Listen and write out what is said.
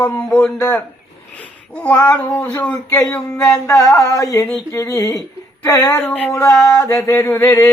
പൂണ്ട് വാണൂസുക്കയും വേണ്ട എനിക്കിനി തേരുകൂടാതെ തെരുതെരേ.